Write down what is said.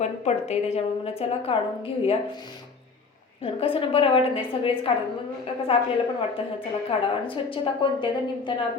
पण पडते, त्याच्यामुळे मला चला काढून घेऊया. आणि कसं ना बरं वाटत नाही, सगळेच काढतात, मग कसं आपल्याला पण वाटतं हा चला काढा. आणि स्वच्छता कोणत्या तर निमित्तानं.